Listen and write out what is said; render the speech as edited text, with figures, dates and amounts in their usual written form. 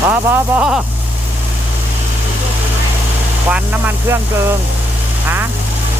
พอพอพอ ควันน้ำมันเครื่องเกิง ฮะ